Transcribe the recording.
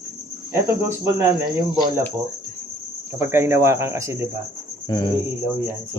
Eto ghost ball namin, yung bola po. Kapag ka hinawakan kasi, di ba? So, iilaw yan. So,